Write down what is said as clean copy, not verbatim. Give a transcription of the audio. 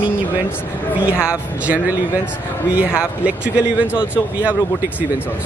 Events, we have general events, we have electrical events also, we have robotics events also.